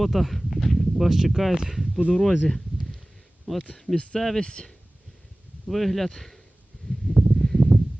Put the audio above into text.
Болота вас чекають по дорозі. От місцевість, вигляд.